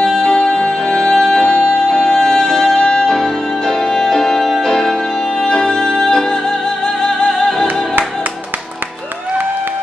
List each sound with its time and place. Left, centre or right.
0.0 s music: centre
1.4 s music: left
3.2 s music: centre